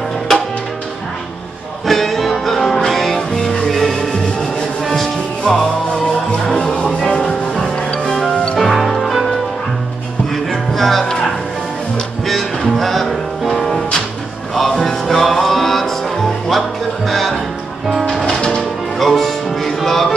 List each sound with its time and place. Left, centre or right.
1.9 s music: centre; by 8.5 s left
8.5 s music: centre
10.7 s music: centre
12.3 s music: centre
13.7 s music: left
15.0 s music: centre
18.4 s music: centre
18.9 s music: centre